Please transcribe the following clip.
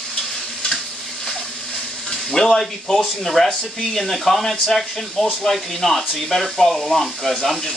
Will I be posting the recipe in the comment section? Most likely not, so you better follow along because I'm just